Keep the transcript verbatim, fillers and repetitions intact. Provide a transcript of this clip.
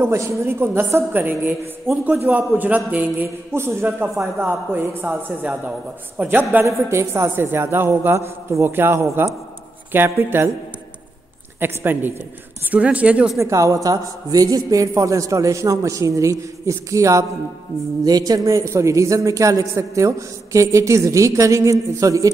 Machinery को नस्ब करेंगे, उनको जो आप उजरत देंगे, उस उजरत का फ़ायदा आपको एक साल से ज़्यादा होगा। और जब बेनिफिट एक साल से ज़्यादा होगा तो वो क्या होगा? Capital expenditure. Students, ये जो उसने कहा हुआ था wages paid for the installation of machinery, इसकी आप नेचर में, सॉरी, रीजन में क्या लिख सकते हो कि it is recurring in, sorry, it।